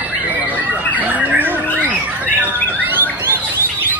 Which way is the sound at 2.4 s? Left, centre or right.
Right.